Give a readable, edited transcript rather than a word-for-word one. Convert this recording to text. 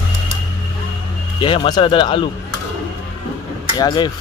ये है मसालेदार आलू, ये आ गई।